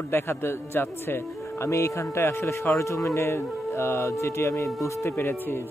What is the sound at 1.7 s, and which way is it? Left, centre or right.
Speech, left.